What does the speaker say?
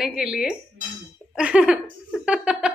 के लिए।